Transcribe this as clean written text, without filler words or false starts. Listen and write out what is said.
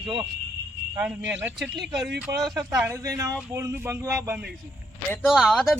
જો, તાણ મહેનત કેટલી કરવી પડે છે, તાણે જઈને આવા બોર્ડનું બંગલા બને છે. એ તો આવા તો.